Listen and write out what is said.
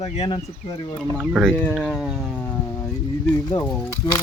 ಏನ್ ಅನ್ಸುತ್ತೆ ಸರ್ ಇವಾಗ? ನಮಗೆ ಇದರಿಂದ ಉಪಯೋಗ.